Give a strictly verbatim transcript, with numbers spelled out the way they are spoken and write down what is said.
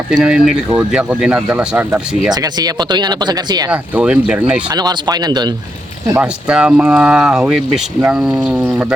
Pinamimili ko, di ako dinadala sa Garcia. Sa Garcia po. Tuwing ano po sa Garcia? Tuwing Bernes. Anong oras po kayo nandun? Basta mga Huwebes ng.